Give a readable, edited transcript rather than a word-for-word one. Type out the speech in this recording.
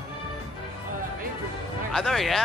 I thought, yeah.